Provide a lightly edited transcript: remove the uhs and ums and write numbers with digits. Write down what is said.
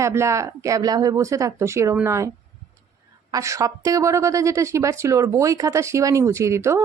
হ্যাবলা ক্যাবলা হয়ে বসে থাকতো, সেরম নয়। আর সব থেকে বড় কথা যেটা শিবার ছিল, ওর বই খাতা শিবানী গুছিয়ে দিত।